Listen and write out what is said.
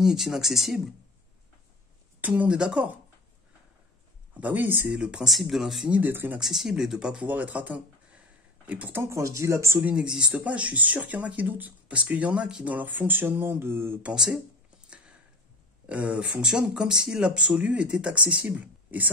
Est inaccessible, tout le monde est d'accord. Ah bah oui, c'est le principe de l'infini d'être inaccessible et de ne pas pouvoir être atteint. Et pourtant, quand je dis l'absolu n'existe pas, je suis sûr qu'il y en a qui doutent. Parce qu'il y en a qui, dans leur fonctionnement de pensée, fonctionnent comme si l'absolu était accessible. Et ça,